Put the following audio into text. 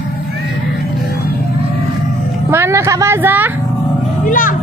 Mana Kak Baza? Hilang.